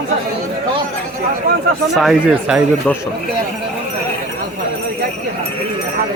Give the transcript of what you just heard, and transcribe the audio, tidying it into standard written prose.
সাইজের দর্শক।